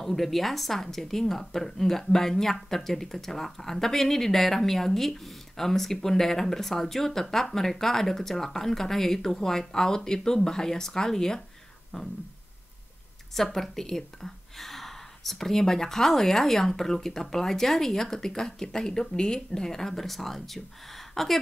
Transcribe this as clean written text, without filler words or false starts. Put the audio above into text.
Udah biasa, jadi nggak banyak terjadi kecelakaan. Tapi ini di daerah Miyagi, meskipun daerah bersalju, tetap mereka ada kecelakaan karena yaitu white out itu bahaya sekali ya. Seperti itu. Sepertinya banyak hal ya yang perlu kita pelajari ya ketika kita hidup di daerah bersalju. Oke.